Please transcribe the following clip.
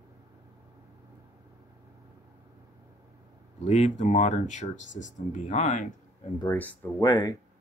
Leave the modern church system behind, embrace the way.